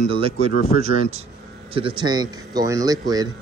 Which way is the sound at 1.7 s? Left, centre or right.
Right.